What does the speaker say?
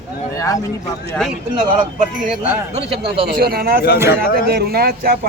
नाही, आम्ही नाही बापरे. नाही, पुन्हा घरात पटली नाही ना, दोन शब्दांत. किशोर नाना समज आता घरुना चहा.